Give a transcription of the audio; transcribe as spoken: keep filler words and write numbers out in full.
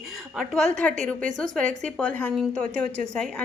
Twelve thirty rupees Swarovski pearl హ్యాంగింగ్తో అయితే వచ్చేసాయి.